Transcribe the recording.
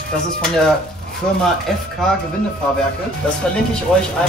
Das ist von der Firma FK Gewindefahrwerke. Das verlinke ich euch einmal.